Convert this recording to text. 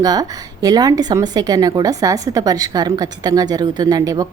ఎలాంటి సమస్యకైనా కూడా శాశ్వత పరిష్కారం ఖచ్చితంగా జరుగుతుందండి.